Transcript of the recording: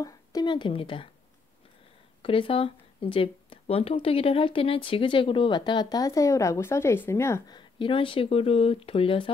뜨면 됩니다. 그래서 이제 원통뜨기를 할 때는 지그재그로 왔다 갔다 하세요 라고 써져 있으면 이런 식으로 돌려서.